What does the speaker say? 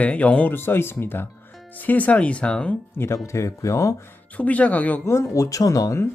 영어로 써 있습니다. 3살 이상이라고 되어 있고요. 소비자 가격은 5,000원.